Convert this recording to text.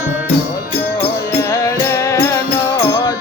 જોજો એળે નો.